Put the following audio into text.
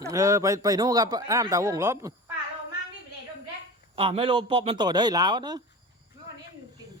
เออ ไปโน่นครับ อ้ามตาวงลบ ป่าเรามั่งนี่ไปเลยดมแรก ไม่รู้ ปอบมันต่อได้แล้วนะ เมื่อวันนี้มันกิน